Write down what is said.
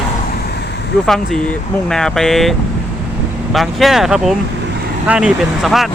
อยู่ฝั่งสีมุ่งหน้าไป บางแคครับผม ทางนี้เป็นสะพาน